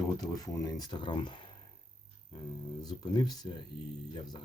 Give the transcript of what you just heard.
Цього телефону Інстаграм зупинився, і я взагалі.